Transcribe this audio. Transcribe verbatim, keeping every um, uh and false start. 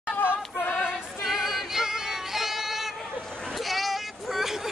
Bursting in air, gave proof.